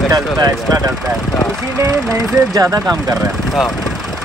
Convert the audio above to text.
डलता है, एक्स्ट्रा डलता है, उसी में नए से ज़्यादा काम कर रहा है। हाँ।